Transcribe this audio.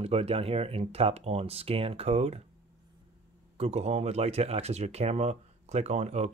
I'm going to go down here and tap on scan code. Google Home would like to access your camera. Click on OK.